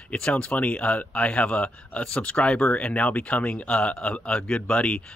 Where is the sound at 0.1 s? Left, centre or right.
Centre.